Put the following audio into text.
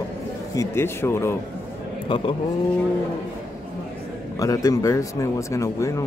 He did show up. Oh, I thought the embarrassment was gonna win.